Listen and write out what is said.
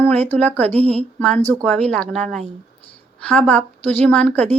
त्यामुळे तुला कधीही मान झुकवावी लागणार नाही. हा बाप तुझी मान कधीही.